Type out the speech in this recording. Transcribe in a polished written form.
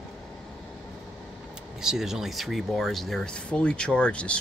You see there's only 3 bars there. Fully charged this